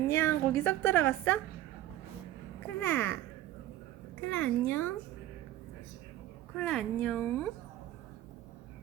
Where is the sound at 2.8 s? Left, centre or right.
Centre.